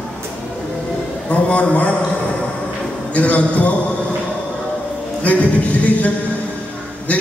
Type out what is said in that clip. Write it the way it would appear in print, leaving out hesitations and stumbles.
Rongamwahu en Mark, irelaud 9, iretikitik 30 lel